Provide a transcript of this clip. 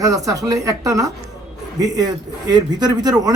যাচ্ছে আসলে একটা না, এর ভিতরে ভিতরে।